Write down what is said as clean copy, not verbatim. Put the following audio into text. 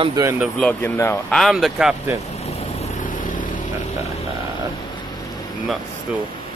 I'm doing the vlogging now. I'm the captain. Not still.